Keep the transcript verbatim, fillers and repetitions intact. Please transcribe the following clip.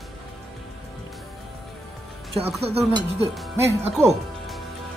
Macam aku tak tahu nak cerita. Meh, aku.